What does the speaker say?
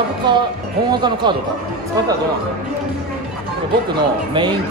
か本赤のカードか。使ったらどうなんだろう。僕のメイン。